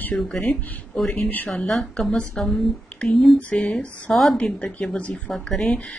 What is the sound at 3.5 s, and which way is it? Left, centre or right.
Speech, centre.